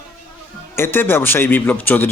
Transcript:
এতে ব্যবসায়ী বিপ্লব চৌধুরী।